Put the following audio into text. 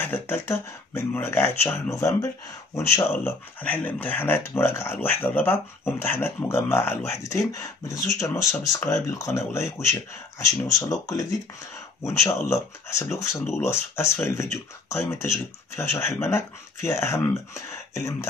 الثالثة من مراجعة شهر نوفمبر، وإن شاء الله هنحل امتحانات مراجعة على الوحدة الرابعة وامتحانات مجمعة على الوحدتين. ما تنسوش تعملوا subscribe للقناة و like و share عشان يوصلكم كل جديد. وإن شاء الله هسيب لكم في صندوق الوصف أسفل الفيديو قائمة تشغيل فيها شرح المنهج، فيها أهم الامتحانات.